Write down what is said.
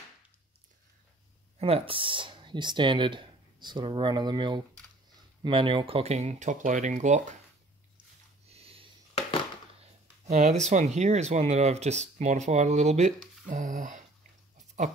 And that's your standard sort of run-of-the-mill manual cocking, top-loading Glock. This one here is one that I've just modified a little bit. I've